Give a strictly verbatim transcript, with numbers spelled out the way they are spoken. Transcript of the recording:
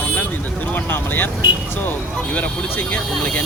இந்த திருவண்ணாமலையார். ஸோ இவரை பிடிச்சிங்க உங்களுக்கு.